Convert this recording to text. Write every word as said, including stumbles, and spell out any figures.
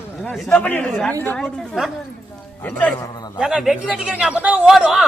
என்ன பண்ணிட்டு இருக்க? என்ன? ஏங்க வெட்டி கட்டிக்கிறீங்க, அப்பதான் ஓடும்.